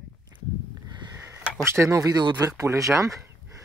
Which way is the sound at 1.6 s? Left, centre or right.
Right.